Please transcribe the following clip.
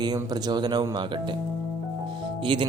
പ്രചോദനവുമാകട്ടെ. ഈ.